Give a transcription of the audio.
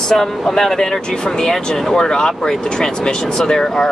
Some amount of energy from the engine in order to operate the transmission, so there are